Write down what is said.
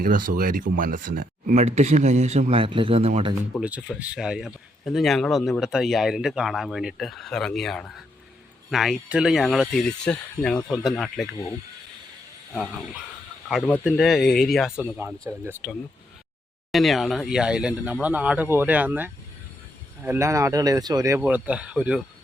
ഭയങ്കര സുഖമായിരിക്കും മനസ്സിന്. മെഡിറ്റേഷൻ കഴിഞ്ഞ ശേഷം ഫ്ലാറ്റിലേക്ക് വന്ന് മടങ്ങി. കുളിച്ച് ഫ്രഷായി. അപ്പം ഇന്ന് ഞങ്ങളൊന്ന് ഇവിടുത്തെ ഈ ഐലൻഡ് കാണാൻ വേണ്ടിയിട്ട് ഇറങ്ങിയാണ്. നൈറ്റിൽ ഞങ്ങൾ തിരിച്ച് ഞങ്ങൾ സ്വന്തം നാട്ടിലേക്ക് പോകും. കടുമത്തിന്റെ ഏരിയാസ് ഒന്ന് കാണിച്ചു തരാം ജസ്റ്റ് ഒന്ന്. ഇങ്ങനെയാണ് ഈ ഐലൻഡ്. നമ്മളെ നാട് പോലെ തന്നെ എല്ലാ നാടുകളും ഏകദേശം ഒരേപോലത്തെ ഒരു.